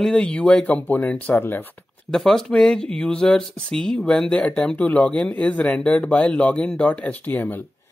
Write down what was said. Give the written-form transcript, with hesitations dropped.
Only the UI components are left. The first page users see when they attempt to log in is rendered by login.html.